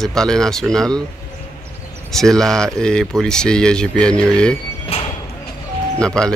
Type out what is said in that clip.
Se Palè Nasyonal, se la e polisye ISGPN yo ye. Nan palè.